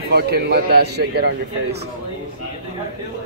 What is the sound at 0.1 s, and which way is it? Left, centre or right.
A man's voice, right.